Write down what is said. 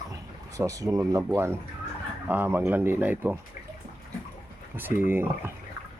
Sa susunod na buwan, maglandi na ito. Kasi.